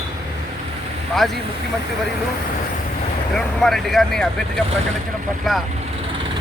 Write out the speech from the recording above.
మాజీ ముఖ్యమంత్రి వర్యులు కిరణ్ కుమార్ రెడ్డి గారిని అభ్యర్థిగా ప్రకటించడం పట్ల.